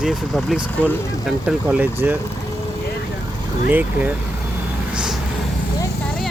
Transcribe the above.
GFC public school, dental college, lake.